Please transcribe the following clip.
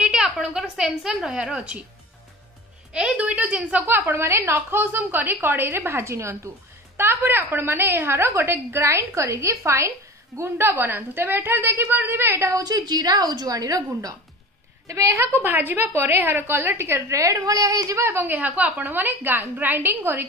ଆପଣଙ୍କର same same ରହିବାର ଅଛି। ଏଇ ଦୁଇଟା ଜିନିଷକୁ ଆପଣମାନେ ନଖ ଉଷୁମ କରି କଡ଼େଇରେ ଭାଜି ନିଅନ୍ତୁ। ତାପରେ ଆପଣମାନେ ଏହାର ଗୋଟେ ଗ୍ରାଇଣ୍ଡ କରିକି ଫାଇନ୍ ଗୁଣ୍ଡ ବନାନ୍ତୁ। ତେବେ ଏଠାରେ ଦେଖିପାରୁଥିବେ, ଏଇଟା ହେଉଛି ଜିରା ଆଉ ଜୁଆଣିର ଗୁଣ୍ଡ। ତେବେ ଏହାକୁ ଭାଜିବା ପରେ ଏହାର କଲର ଟିକେ ରେଡ୍ ଭଳିଆ ହେଇଯିବ ଏବଂ ଏହାକୁ ଆପଣମାନେ ଗ୍ରାଇଣ୍ଡିଙ୍ଗ କରିକି।